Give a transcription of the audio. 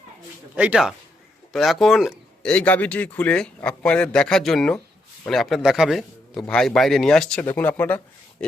এইটা। তো এখন এই গাভীটি খুলে আপনাদের দেখার জন্য, মানে আপনাদের দেখাবে। তো ভাই বাইরে নিয়ে আসছে, দেখুন আপনারা।